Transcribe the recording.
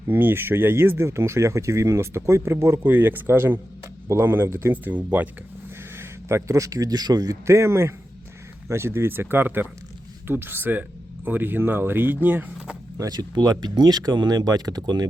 Мій, що я їздив, тому що я хотів іменно з такою приборкою, як скажем, була в мене в дитинстві у батька. Так, трошки відійшов від теми. Значить, дивіться, картер, тут все оригінал рідні. Значить, була підніжка, у мене батька такого не